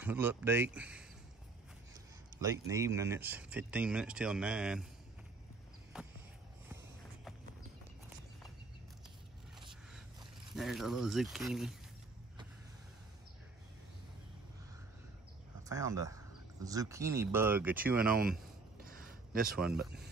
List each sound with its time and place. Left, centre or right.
0.0 s speech: centre
2.3 s speech: centre
10.5 s speech: centre
15.7 s speech: centre
18.0 s speech: right
18.8 s a sound: right
19.7 s speech: centre